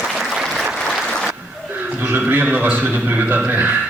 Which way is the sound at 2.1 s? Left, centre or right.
Right.